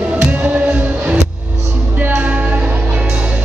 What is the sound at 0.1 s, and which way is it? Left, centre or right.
Music, right.